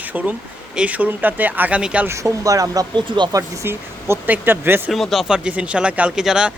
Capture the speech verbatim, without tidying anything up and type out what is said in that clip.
Showroom. এই শোরুমটাতে আগামীকাল সোমবার আমরা প্রচুর অফার দিছি, প্রত্যেকটা ড্রেসের মধ্যে অফার দিছি ইনশাল্লাহ। কালকে যারা